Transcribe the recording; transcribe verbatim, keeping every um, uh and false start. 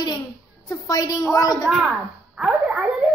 It's a fighting world. Oh my god. I was I didn't.